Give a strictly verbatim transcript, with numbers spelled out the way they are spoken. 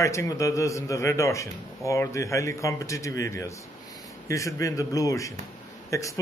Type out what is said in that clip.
Fighting with others in the red ocean or the highly competitive areas. You should be in the blue ocean.